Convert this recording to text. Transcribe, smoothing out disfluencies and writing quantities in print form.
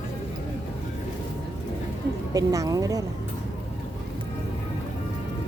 เป็นหนังอยู่เด้อล่ะ